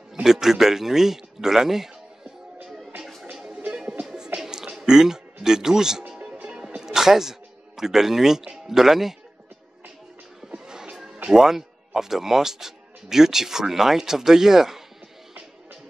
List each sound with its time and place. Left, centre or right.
0.1 s a man's voice: centre
3.3 s music: right
4.4 s a sound: centre
4.7 s speech: centre
6.0 s music: right
6.8 s a sound: centre
8.6 s speech: centre
10.5 s music: right
11.3 s speech: centre